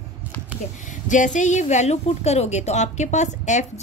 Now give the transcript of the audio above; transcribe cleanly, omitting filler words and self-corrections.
ठीक है, जैसे ये वैल्यू पुट करोगे तो आपके पास